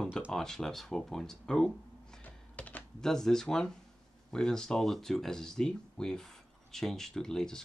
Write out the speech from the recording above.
Welcome to ArchLabs 4.0. That's this one. We've installed it to SSD. We've changed to the latest